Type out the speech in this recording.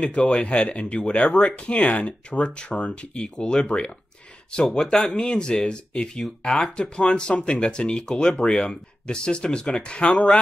To go ahead and do whatever it can to return to equilibrium. So what that means is if you act upon something that's in equilibrium, the system is going to counteract.